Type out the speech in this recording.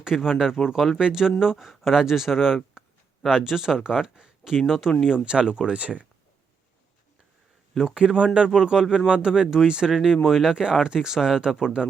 লক্ষ্মীর ভাণ্ডার প্রকল্পের জন্য রাজ্য সরকার কি নতুন নিয়ম চালু করেছে? লক্ষ্মীর ভাণ্ডার প্রকল্পের মাধ্যমে দুই শ্রেণীর মহিলাকে আর্থিক সহায়তা প্রদান।